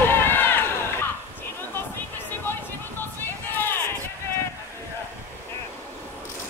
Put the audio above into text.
自分のスイングしてこい、自分のスイング。